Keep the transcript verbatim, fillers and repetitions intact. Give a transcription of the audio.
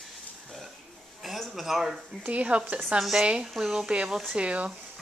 But it hasn't been hard. Do you hope that someday we will be able to